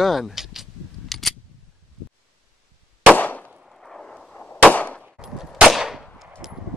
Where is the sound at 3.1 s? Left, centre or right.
Left.